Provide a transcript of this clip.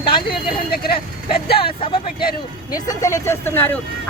గాంధీ విగ్రహం దగ్గర పెద్ద సభ పెట్టారు, నిరసన తెలియజేస్తున్నారు.